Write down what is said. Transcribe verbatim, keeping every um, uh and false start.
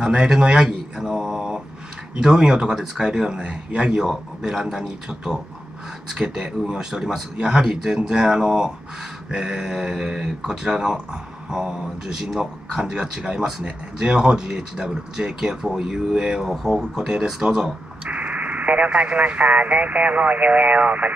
ななエルのヤギ、あのー、移動運用とかで使えるようなね、ヤギをベランダにちょっとつけて運用しております。やはり全然あの、えー、こちらの受信の感じが違いますね。ジェイフォージーエイチダブリュー、ジェイケーフォーユーエーオー、豊富固定です。どうぞ。了解しました。ジェイケーフォーユーエーオー。